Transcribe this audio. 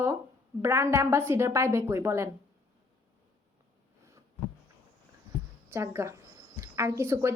Brand ambassador পাইবে কই বলেন? যাজ্ঞা, আর কিছু।